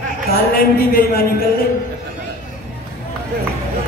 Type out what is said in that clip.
काल की बेईमानी कर ले।